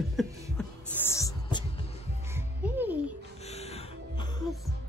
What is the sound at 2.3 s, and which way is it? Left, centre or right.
Music, centre.